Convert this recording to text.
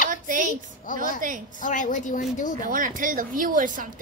No thanks. No thanks. All right, what do you want to do? I want to tell the viewers something.